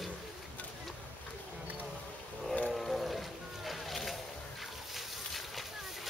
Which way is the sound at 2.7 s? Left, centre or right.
Centre.